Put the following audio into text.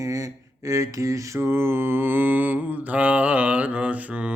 একই সুধারস।